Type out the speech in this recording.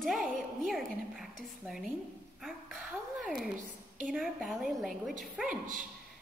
Today we are going to practice learning our colors in our ballet language, French.